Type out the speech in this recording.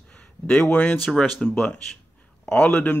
They were an interesting bunch. All of them.